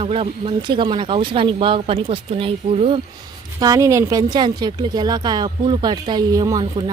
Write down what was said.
కూడా మంచిగా మనకు అవసరానికి బాగా పనికి వస్తున్నాయి పూలు. కానీ నేను పెంచాను చెట్లకి ఎలా పూలు పడతాయి ఏమో అనుకున్నా.